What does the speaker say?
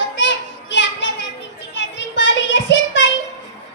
होते की आपल्या नातींची गॅदरिंग पाहायला येशील बाई.